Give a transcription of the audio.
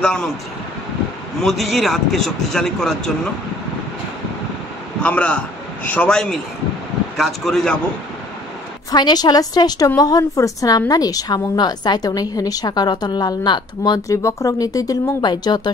প্রধানমন্ত্রী মোদিজির হাতকে শক্তিশালী করার জন্য আমরা সবাই মিলে কাজ করে যাব। Phainai salo Shrestha Mohanpur swnamnani samungno chaitoknai hwnwi sakha Ratan Lal Nath. Montri bokhorokni twidulmung bai joto.